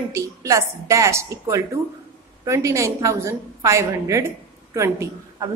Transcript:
Plus dash equal to 29,520। अब।